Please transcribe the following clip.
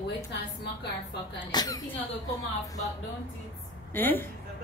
Wet and smack her fuck and everything I go come off back, don't it? Eh?